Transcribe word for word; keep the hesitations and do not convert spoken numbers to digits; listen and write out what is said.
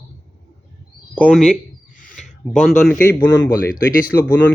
কৌণিক বন্ধনকেই বুনন বলে। তো এটাই ছিল বুনন।